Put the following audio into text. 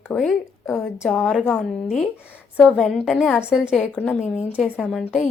జారుగా ఉంది. సో వెంటనే అరిసెలు చేయకుండా మేము ఏం చేసామంటే.